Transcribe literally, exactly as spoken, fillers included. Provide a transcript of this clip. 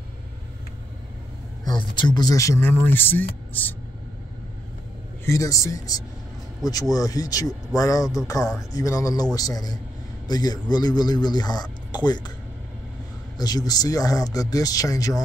Has the two position memory seats, heated seats, which will heat you right out of the car, even on the lower setting. They get really, really, really hot quick. As you can see, I have the disc changer on.